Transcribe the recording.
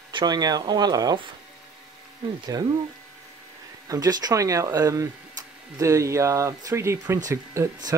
Trying out, oh hello Alf. Hello. I'm just trying out the 3D printer at